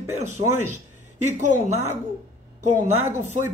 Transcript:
Pensões. E Colnago foi